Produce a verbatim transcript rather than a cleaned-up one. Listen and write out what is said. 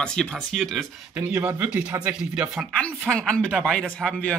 Was hier passiert ist. Denn ihr wart wirklich tatsächlich wieder von Anfang an mit dabei. Das haben wir.